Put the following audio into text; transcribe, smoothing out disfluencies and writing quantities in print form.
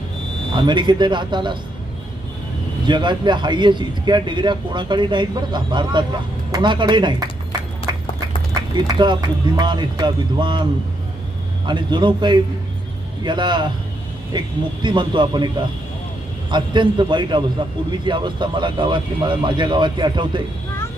अमेरिकेत राहता आला असता. जगातल्या हायेस्ट इतक्या डिग्र्या कोणाकडे नाहीत बरं का, भारतातल्या कोणाकडे नाही. इतका बुद्धिमान, इतका विद्वान आणि जणू काही याला एक मुक्ती म्हणतो आपण, एका अत्यंत वाईट अवस्था. पूर्वीची अवस्था मला माझ्या गावातली आठवते.